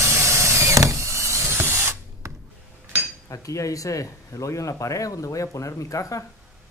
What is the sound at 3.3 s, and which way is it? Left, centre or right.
Speech, left.